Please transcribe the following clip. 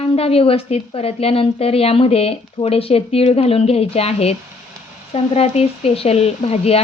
कांदा व्यवस्थित परतल्यानंतर यामध्ये थोडेसे तीळ घालून घ्यायचे आहेत. संक्रांती स्पेशल भाजी.